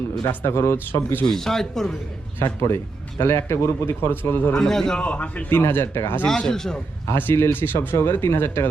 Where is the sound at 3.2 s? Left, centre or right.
Left.